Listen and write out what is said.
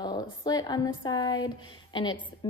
Slit on the side, and it's